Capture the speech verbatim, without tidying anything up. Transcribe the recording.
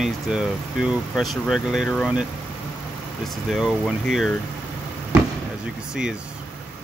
Changed the fuel pressure regulator on it. This is the old one here. As you can see, it's